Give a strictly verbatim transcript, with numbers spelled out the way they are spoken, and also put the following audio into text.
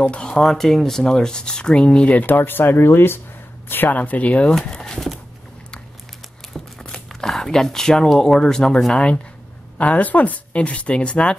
Haunting. This is another Screen Media Dark Side release. Shot on video. Uh, we got General Orders number nine. Uh, this one's interesting. It's not